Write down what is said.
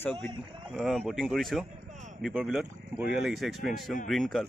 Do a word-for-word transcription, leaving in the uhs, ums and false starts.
চাওক, বটিং কৰিছোঁ দীপৰ বিলত, বঢ়িয়া লাগিছে এক্সপিৰিয়েঞ্চটো। গ্ৰীণ কাল।